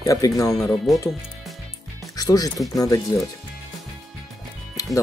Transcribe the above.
Я пригнал на работу. Что же тут надо делать? Да,